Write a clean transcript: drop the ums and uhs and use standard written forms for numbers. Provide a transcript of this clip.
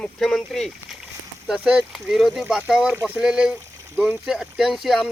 मुख्यमंत्री तसेच विरोधी बाकावर बसलेले 288.